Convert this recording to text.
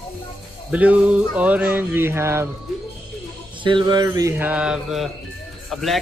Blue, orange, we have silver, we have a black.